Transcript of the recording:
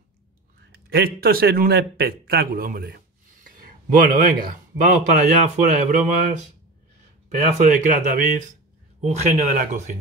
Esto es en un espectáculo, hombre. Bueno, venga, vamos para allá, fuera de bromas. Pedazo de crack David, un genio de la cocina.